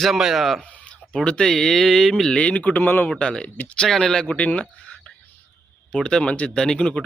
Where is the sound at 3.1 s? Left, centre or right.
Centre.